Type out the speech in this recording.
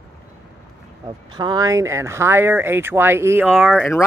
Of Pine and Hyer, H-Y-E-R, and